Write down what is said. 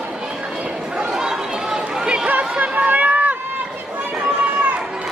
Keep hustling, Maya!